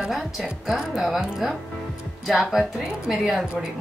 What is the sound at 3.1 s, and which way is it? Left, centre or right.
Speech, centre.